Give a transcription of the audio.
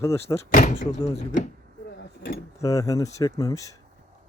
Arkadaşlar, görmüş olduğunuz gibi daha henüz çekmemiş.